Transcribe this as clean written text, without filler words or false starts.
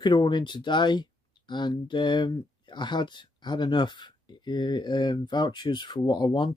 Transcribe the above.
It all in today, and I had enough vouchers for what I want.